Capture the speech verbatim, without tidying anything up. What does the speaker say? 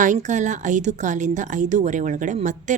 ಸಾಯಂಕಾಲ ಐದು ಕಾಲಿಂದ ಐದೂವರೆ ಒಳಗಡೆ ಮತ್ತೆ.